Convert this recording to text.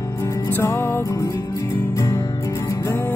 Talk with me.